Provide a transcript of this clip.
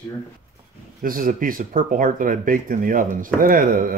This is a piece of Purpleheart that I baked in the oven. So that had a